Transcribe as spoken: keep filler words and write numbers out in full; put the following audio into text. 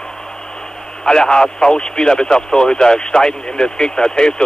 Alle H S V-Spieler bis auf Torhüter Steiden in des Gegners Hälfte.